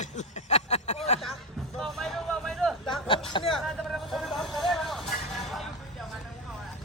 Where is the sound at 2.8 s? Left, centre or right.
Centre.